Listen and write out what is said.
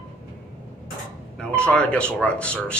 Now we'll try, I guess we'll ride the Surf.